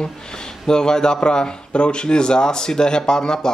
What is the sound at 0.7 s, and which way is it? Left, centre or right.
Speech, centre.